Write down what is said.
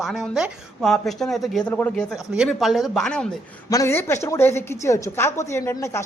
బాగానే ఉంది. పిస్టన్ అయితే గీతలు కూడా గీత అసలు ఏమీ పడలేదు, బాగానే ఉంది. మనం ఇదే పిస్టన్ కూడా వేసి ఎక్కించేయచ్చు. కాకపోతే ఏంటంటే నాకు.